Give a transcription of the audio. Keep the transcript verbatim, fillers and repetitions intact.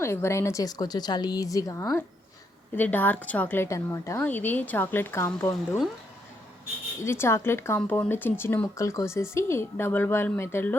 ఎవరైనా చేసుకోవచ్చు చాలా ఈజీగా. ఇది డార్క్ చాక్లెట్ అనమాట. ఇది చాక్లెట్ కాంపౌండు. ఇది చాక్లెట్ కాంపౌండ్ చిన్న చిన్న ముక్కలు కోసేసి డబల్ బాయిల్ మెథడ్లో.